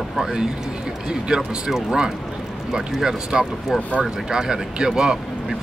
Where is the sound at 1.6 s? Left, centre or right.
Centre.